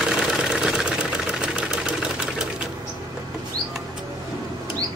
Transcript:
(no speech)